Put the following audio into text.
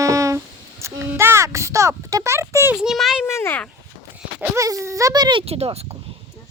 Так, стоп. Тепер ти знімай мене. Забери цю доску.